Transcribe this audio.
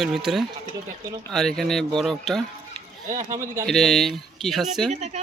ভিতরে। আর এখানে বড় একটা, এটা কি খাচ্ছে?